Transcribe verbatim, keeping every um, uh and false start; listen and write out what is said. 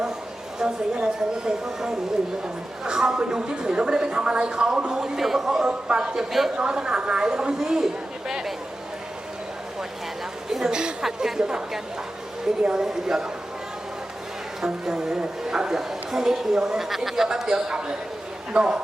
เราสุริยราชันไม่เคยเข้าใกล้หญิงอื่นมาก่อน เข้าไปดูเฉยๆแล้วไม่ได้ไปทำอะไรเขาดูเฉยๆว่าเขาเออบาดเจ็บเยอะน้อยขนาดไหนเขาไปสิ ปวดแขนแล้ว นิดนึง ผัดกันผัดกัน นิดเดียวนะ นิดเดียว ตามใจนะ แป๊บเดียว แค่นิดเดียวนะ นิดเดียวแป๊บเดียวกลับเลย นอก